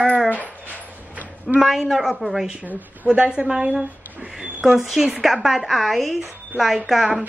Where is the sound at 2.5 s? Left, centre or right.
Right.